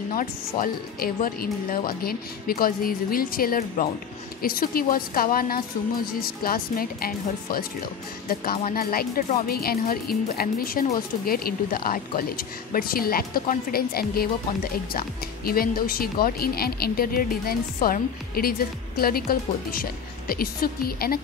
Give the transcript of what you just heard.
Not fall ever in love again because he is wheelchair bound. Itsuki was Kawana Tsumugi's classmate and her first love. The Kawana liked the drawing and her ambition was to get into the art college, but she lacked the confidence and gave up on the exam. Even though she got in an interior design firm, it is a clerical position. The Itsuki and a